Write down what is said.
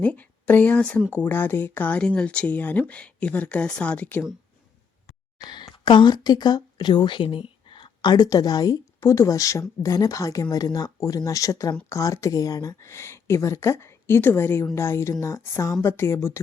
പ്രയാസം കൂടാതെ കാര്യങ്ങൾ ചെയ്യാനും ഇവർക്ക് സാധിക്കും. കാർത്തിക രോഹിണി. അടുത്തതായി പുതുവർഷം ധനഭാഗ്യം വരുന്ന ഒരു നക്ഷത്രം കാർത്തികയാണ്. ഇവർക്ക് ഇതുവരെയുണ്ടായിരുന്ന സാമ്പത്തിക